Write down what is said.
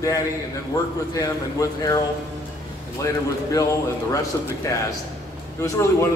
Danny and then worked with him and with Harold and later with Bill and the rest of the cast. It was really one of